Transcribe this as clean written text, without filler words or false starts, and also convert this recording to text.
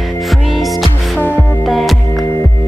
Freeze to fall back.